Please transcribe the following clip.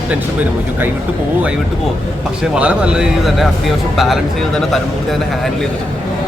Tension വരും, അയ്യോ കൈവിട്ട് പോവോ കൈവിട്ട് പോവോ. പക്ഷേ വളരെ നല്ല രീതിയിൽ തന്നെ അത്യാവശ്യം ബാലൻസ് ചെയ്ത് തന്നെ തരുൺമൂർത്തി തന്നെ ഹാൻഡിൽ ചെയ്തിട്ടുണ്ട്.